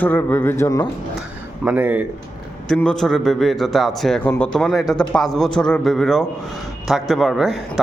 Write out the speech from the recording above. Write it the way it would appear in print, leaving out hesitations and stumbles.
বছরের বেবির জন্য, মানে 3 বছরের বেবি এটাতে আছে এখন বর্তমানে। এটাতে 5 বছরের বেবিরাও থাকতে পারবে।